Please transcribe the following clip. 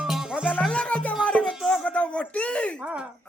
మొదలల్లగైతే వారికి తోకతో కొట్టి.